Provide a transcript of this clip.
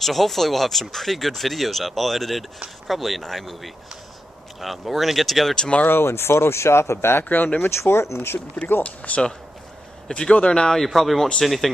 So hopefully we'll have some pretty good videos up, all edited, probably in iMovie. But we're going to get together tomorrow and Photoshop a background image for it, and it should be pretty cool. So if you go there now, you probably won't see anything.